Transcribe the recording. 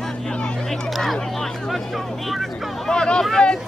Come on, offense!